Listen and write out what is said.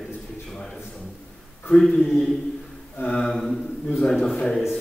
This picture, right? It's some creepy user interface.